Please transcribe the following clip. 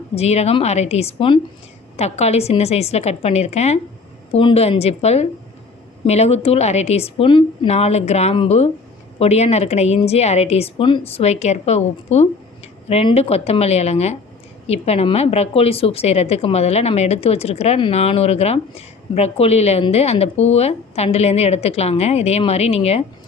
ஜீரகம் அரை டீஸ்பூன், தக்காளி சின்ன சைஸில் கட் பண்ணியிருக்கேன், பூண்டு 5 பல், மிளகுத்தூள் அரை டீஸ்பூன், 4 கிராம்பு, பொடியாக நறுக்கின இஞ்சி அரை டீஸ்பூன், சுவைக்கேற்ப உப்பு, 2 கொத்தமல்லி இலைங்க. இப்போ நம்ம ப்ரக்கோலி சூப் செய்கிறதுக்கு முதல்ல நம்ம எடுத்து வச்சுருக்கிற 400 கிராம் ப்ரக்கோலியிலேருந்து அந்த பூவை தண்டுலேருந்து எடுத்துக்கலாங்க. இதே மாதிரி நீங்கள்.